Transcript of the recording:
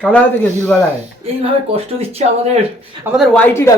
কালা হতে গেছিল বালায়। এইভাবে কষ্ট দিচ্ছে আমাদের, আমাদের ওয়াইটিটা।